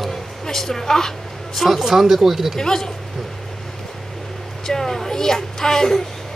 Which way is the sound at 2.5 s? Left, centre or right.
Centre.